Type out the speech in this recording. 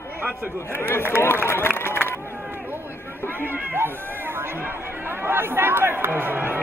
That's a good score.